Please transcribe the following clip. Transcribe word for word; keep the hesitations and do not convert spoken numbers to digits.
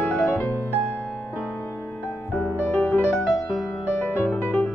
(no speech)